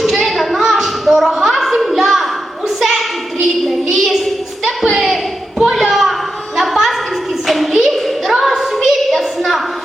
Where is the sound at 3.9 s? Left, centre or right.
Centre.